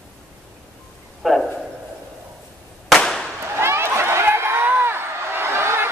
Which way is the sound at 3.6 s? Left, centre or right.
Right.